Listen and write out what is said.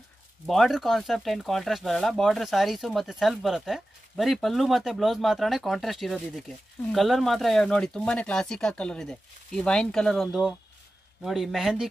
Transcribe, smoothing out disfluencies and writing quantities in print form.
Border concept ಏನು contrast ಬರಲ್ಲ, border saris ಮತ್ತು ಸೆಲ್ಫ್ ಬರುತ್ತೆ. ಬರೀ ಪಲ್ಲು ಮತ್ತು ಬ್ಲೌಸ್ ಮಾತ್ರನೇ ಕಾಂಟ್ರಾಸ್ಟ್ ಇರೋದು ಇದಕ್ಕೆ. ಕಲರ್ ಮಾತ್ರ ನೋಡಿ, ತುಂಬಾನೇ ಕ್ಲಾಸಿಕ್ ಆಗಿ ಕಲರ್ ಇದೆ. ಈ ವೈನ್ ಕಲರ್ ಒಂದು ನೋಡಿ, ಮೆಹಂದಿ.